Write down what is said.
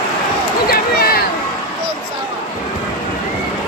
Go Gabriel!